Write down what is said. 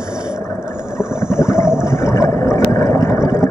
(no speech)